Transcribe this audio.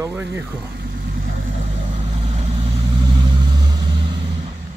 Ovo je njihovo.